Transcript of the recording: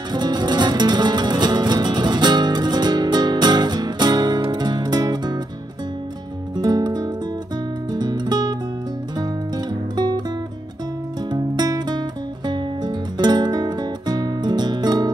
(no speech)